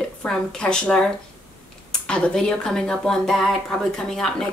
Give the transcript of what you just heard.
From Keshler. I have a video coming up on that, probably coming out next.